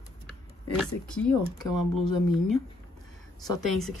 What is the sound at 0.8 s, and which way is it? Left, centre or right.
Speech, centre.